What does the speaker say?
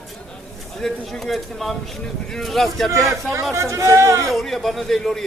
Size teşekkür ettim abi, işiniz gücünüz rast gelsin. Bir el sallarsanız oraya oraya, bana değil oraya.